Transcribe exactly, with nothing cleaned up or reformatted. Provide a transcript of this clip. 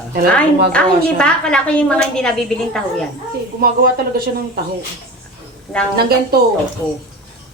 Talagang gumagawa Ay, ah, hindi siya. pa. Akala ko yung mga hindi nabibiling taho yan. Hindi, gumagawa talaga siya ng taho. Ng, Ng ganito. Tofu.